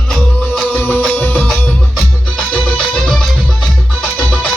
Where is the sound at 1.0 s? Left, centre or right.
Centre.